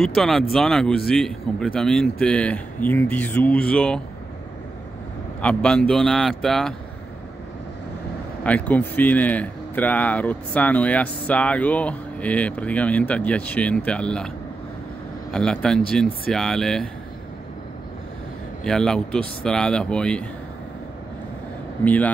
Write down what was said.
Tutta una zona così completamente in disuso, abbandonata, al confine tra Rozzano e Assago e praticamente adiacente alla tangenziale e all'autostrada poi Milano.